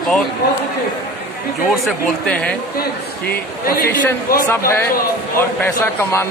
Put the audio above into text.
बहुत जोर से बोलते हैं कि प्रोफेशन सब है और पैसा कमाना।